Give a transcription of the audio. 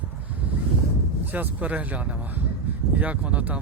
Зараз переглянемо, як воно там.